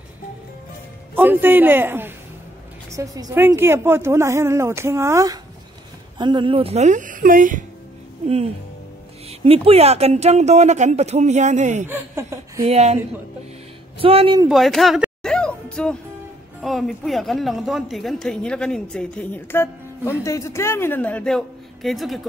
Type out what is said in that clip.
Awmtei leh Frankie a pawh tunah hian an lo thleng a, an rawn lut hlawl mai. Mipuiah kan tang dawn a kan pathum hian hei hian chuanin buaithlak deuh chu aw mipuiah kan lang dawn tih kan theihnghilh a kan inchei theihnghilh tlat. Awmtei chu tlemin a nalh deuh kei chu kekawr.